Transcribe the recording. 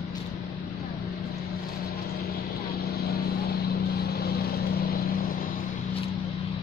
(no speech)